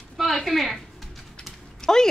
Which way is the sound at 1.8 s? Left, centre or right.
Centre.